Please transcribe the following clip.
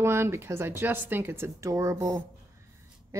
One because I just think it's adorable.